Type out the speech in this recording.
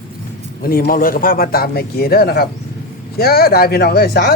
วันนี้หมารวยกับพามาตามแม่เก๋เด้อนะครับเสียดายพี่น้องเอ้ย